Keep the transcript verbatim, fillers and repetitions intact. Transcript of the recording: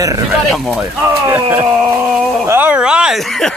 Terve ja moi. Oh! All right!